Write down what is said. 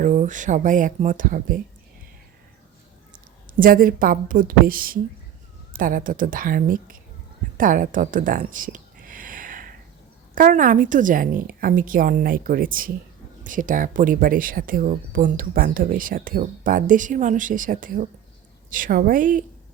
সবাই একমত হবে, যাদের পাপবোধ বেশি তারা তত ধার্মিক, তারা তত দানশীল। কারণ আমি তো জানি আমি কি অন্যায় করেছি, সেটা পরিবারের সাথে হোক, বন্ধু বান্ধবের সাথে হোক বা দেশের মানুষের সাথে হোক, সবাই।